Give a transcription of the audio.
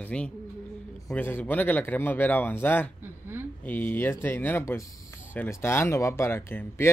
Sí. Porque se supone que la queremos ver avanzar. Y este dinero pues se le está dando, va, para que empiece.